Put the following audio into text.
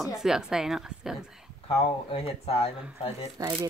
ເຊືອກໃສ່ເนาະ ເຊືອກໃສ່ ເຂົາເຮັດສາຍມັນ ສາຍເບັດ ສາຍເບັ